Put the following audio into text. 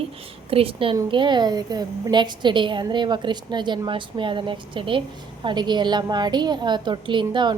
ಕೃಷ್ಣನಿಗೆ next day, ಅಂದರೆ ಇವಾಗ ಕೃಷ್ಣ ಜನ್ಮಾಷ್ಟಮಿ ಆದ ನೆಕ್ಸ್ಟ್ ಡೇ ಅಡುಗೆ ಎಲ್ಲ ಮಾಡಿ ತೊಟ್ಲಿಂದ.